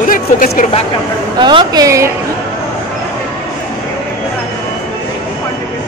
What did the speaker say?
उधर फोकस करो, back camera. Okay.